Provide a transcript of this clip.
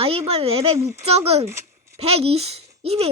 라이벌 맵의 목적은 120,